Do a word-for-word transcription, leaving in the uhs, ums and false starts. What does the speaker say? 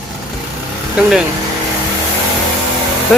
ครึ่งหนึ่ง